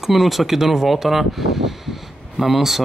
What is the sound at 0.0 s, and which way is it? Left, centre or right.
Speech, centre.